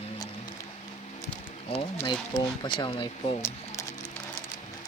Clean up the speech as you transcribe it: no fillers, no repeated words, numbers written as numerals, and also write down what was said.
Oh, may foam pa siya, may foam.